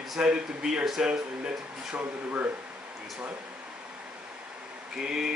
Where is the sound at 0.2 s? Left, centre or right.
Right.